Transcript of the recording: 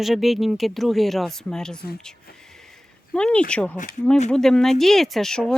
Вже бідненькі другий раз мерзнуть. Ну нічого, ми будемо надіятися, що